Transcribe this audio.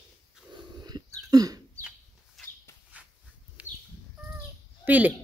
P ले।